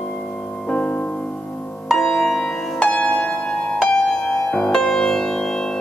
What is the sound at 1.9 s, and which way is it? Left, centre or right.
Music, centre.